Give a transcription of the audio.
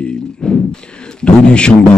দৈনিক সংবাদ।